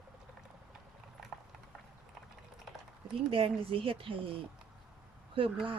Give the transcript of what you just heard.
กระทิงแดงนี่สิเฮ็ดให้ เพิ่มราก